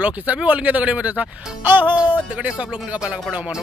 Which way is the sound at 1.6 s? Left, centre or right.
Right.